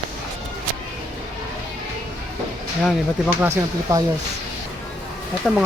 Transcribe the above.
Ayan, iba't ibang klase ng amplifiers. Ito mga